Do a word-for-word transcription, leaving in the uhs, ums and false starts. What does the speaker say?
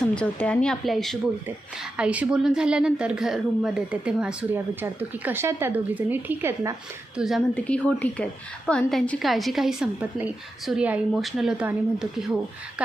समजवते आणि आपल्या आईशी बोलते. आईशी बोलून झाल्यानंतर घर रूममध्ये येते तेव्हा सूर्या विचारतो की कशा आहेत त्या दोघीजणी, ठीक आहेत ना? तुझा म्हणते की हो ठीक आहेत, पण त्यांची काळजी काही संपत नाही. सूर्या इमोशनल होतो आणि म्हणतो की हो.